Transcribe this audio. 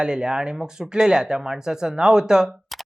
आलेल्या आणि मग सुटलेल्या त्या माणसाचं नाव होतं.